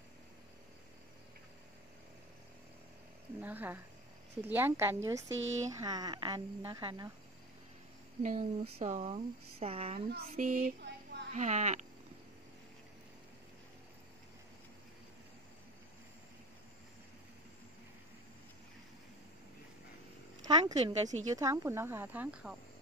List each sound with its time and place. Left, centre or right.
3.3 s a woman's voice: centre
8.2 s speech: right
10.1 s music: right
11.3 s speech: right
20.6 s speech: right
21.4 s a woman's voice: centre